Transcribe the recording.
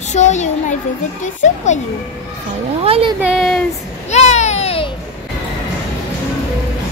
Show you my visit to Super U. For your holidays. Yay!